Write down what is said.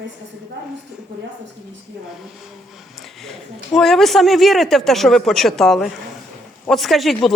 Європейська солідарності у Переяславській міській раді. Ой, а ви самі вірите в те, що ви почитали? От скажіть, будь